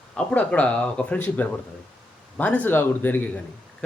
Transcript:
అప్పుడు అక్కడ ఒక ఫ్రెండ్షిప్ ఏర్పడుతుంది. బానిస కాకూడదు దేనికి కానీ.